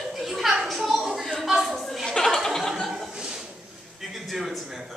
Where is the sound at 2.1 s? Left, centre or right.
Centre.